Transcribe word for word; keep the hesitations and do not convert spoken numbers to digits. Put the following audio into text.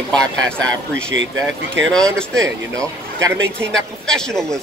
Bypass that, I appreciate that. If you can't, I understand, you know. Gotta maintain that professionalism.